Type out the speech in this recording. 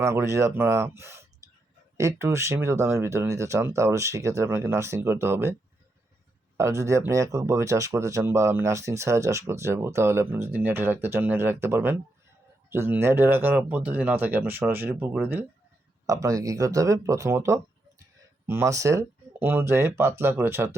করে যদি আপনারা একটু সীমিত দামের ভিতরে নিতে চান, তাহলে সেক্ষেত্রে আপনাকে নার্সিং করতে হবে। আর যদি আপনি এককভাবে চাষ করতে চান বা আমি নার্সিং ছাড়া চাষ করতে চাইবো, তাহলে আপনি যদি নেটে রাখতে চান নেটে রাখতে পারবেন। যদি নেটে রাখার পদ্ধতি না থাকে, আপনি সরাসরি পুকুরে দিলে আপনাকে কী করতে হবে, প্রথমত মাছের অনুযায়ী পাতলা করে ছাড়তে।